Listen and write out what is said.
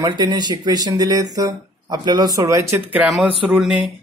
Simultaneous equation दिलेत, आपल्याला सोडवायचे क्रॅमर्स रूलने.